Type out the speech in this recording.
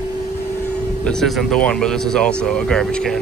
This isn't the one, but this is also a garbage can.